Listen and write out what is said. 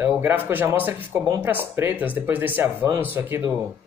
O gráfico já mostra que ficou bom para as pretas depois desse avanço aqui do